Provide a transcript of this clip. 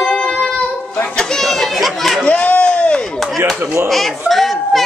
Yay! You got some love.